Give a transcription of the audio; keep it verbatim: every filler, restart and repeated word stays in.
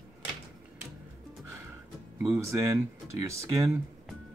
Moves in to your skin.